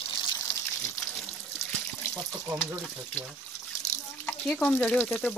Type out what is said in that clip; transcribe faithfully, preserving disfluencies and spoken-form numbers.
कस्तो कमजोरी छ क्या। के कमजोरी हो त्यत्रो?